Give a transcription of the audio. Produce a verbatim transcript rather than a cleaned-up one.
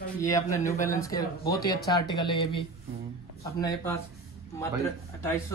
ये अपने new balance के बहुत ही अच्छा आर्टिकल है ये भी। अपने पास मात्र अट्ठाईस।